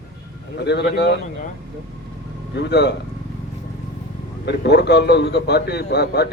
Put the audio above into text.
అదేవిధంగా వివిధ మరి పూర్వకాలంలో వివిధ పార్టీ.